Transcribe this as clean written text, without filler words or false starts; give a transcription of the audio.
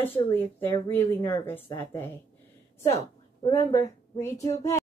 Especially if they're really nervous that day. So, remember, read to a pet.